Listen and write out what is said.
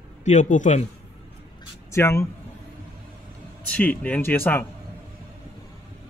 第二部分，将气连接上。